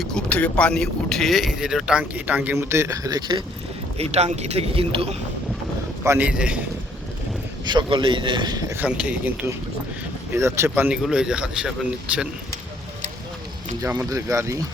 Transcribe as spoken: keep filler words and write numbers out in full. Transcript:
কূপ থেকে পানি উঠিয়ে এই যে এটা টাঙ্কি, এই টাঙ্কির মধ্যে রেখে এই টাঙ্কি থেকে কিন্তু পানি যে সকলে এই যে এখান থেকে কিন্তু নিয়ে যাচ্ছে পানিগুলো। এই যে হাজি সাহেব নিচ্ছেন, এই যে আমাদের গাড়ি।